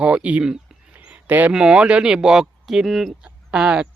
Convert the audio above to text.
ออิ่ม แต่หมอเดี๋ยวนี้บอกกิน